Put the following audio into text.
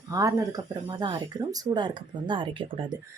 ஆறுனதுக்கப்புறமா தான் அரைக்கணும். சூடாக இருக்கப்போ வந்து அரைக்கக்கூடாது.